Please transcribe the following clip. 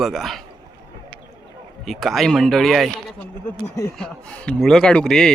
बघा ही काय मंडळी आहे. मुळं काढूक रे.